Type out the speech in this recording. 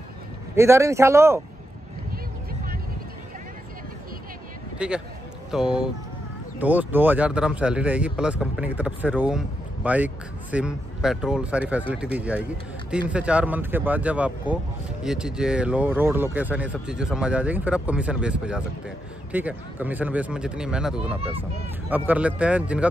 इधर ही बिछा लो, ठीक है। तो 2000 दरम सैलरी रहेगी, प्लस कंपनी की तरफ से room, bike, SIM, petrol सारी फैसिलिटी दी जाएगी। 3 से 4 मंथ के बाद जब आपको ये चीज़ें रोड लोकेशन ये सब चीज़ें समझ आ जाएंगी, फिर आप कमीशन बेस पे जा सकते हैं, ठीक है। कमीशन बेस में जितनी मेहनत उतना पैसा। अब कर लेते हैं जिनका।